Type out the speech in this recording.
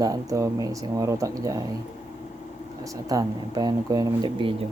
Daan to, may singa marotak dia ay. Tas atan, ampayan ko na naman dia video.